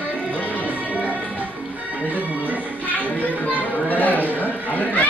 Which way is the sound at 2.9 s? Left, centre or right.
Left.